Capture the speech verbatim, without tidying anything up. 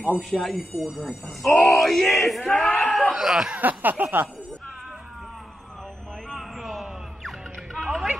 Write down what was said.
I'll shout you four drinks. Oh yes! Oh my god, no. Oh my